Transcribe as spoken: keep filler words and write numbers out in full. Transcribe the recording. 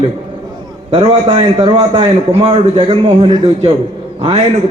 తర్వాత ఆయన తర్వాత ఆయన కుమారుడు జగన్మోహన్ రెడ్డి వచ్చాడు. ఆయనకు.